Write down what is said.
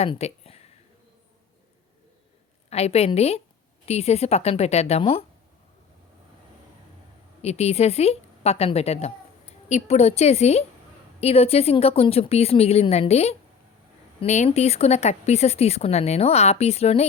అంతే, అయిపోయింది. తీసేసి పక్కన పెట్టేద్దాము. ఇది తీసేసి పక్కన పెట్టేద్దాం. ఇప్పుడు వచ్చేసి ఇది వచ్చేసి ఇంకా కొంచెం పీస్ మిగిలిందండి. నేను తీసుకున్న కట్ పీసెస్ తీసుకున్నాను నేను. ఆ పీస్లోనే.